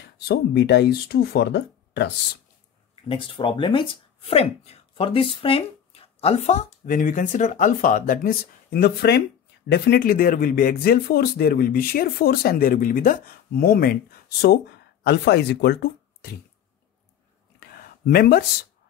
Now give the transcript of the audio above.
So beta is 2 for the truss. Next problem is frame. For this frame, alpha, when we consider alpha, that means in the frame definitely there will be axial force, there will be shear force, and there will be the moment. So alpha is equal to 3. Members,